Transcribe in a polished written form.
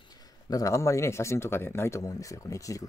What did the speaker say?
だからあんまりね、写真とかでないと思うんですよ、このイチジク。